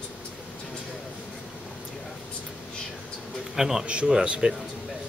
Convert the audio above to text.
I'm not sure, it's a bit.